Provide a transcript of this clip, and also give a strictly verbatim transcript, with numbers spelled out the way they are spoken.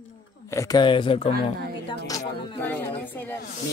Es que debe ser como...